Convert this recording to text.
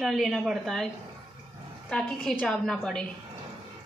लेना पड़ता है ताकि खिंचाव ना पड़े।